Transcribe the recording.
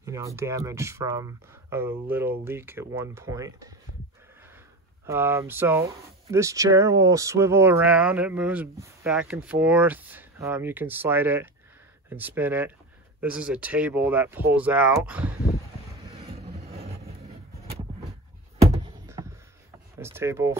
damaged from a little leak at one point. So this chair will swivel around. It moves back and forth. You can slide it and spin it. This is a table that pulls out. This table